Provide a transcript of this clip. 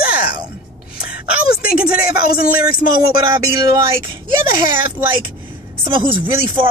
So, I was thinking today if I was in lyrics mode, what would I be like? You ever have like someone who's really far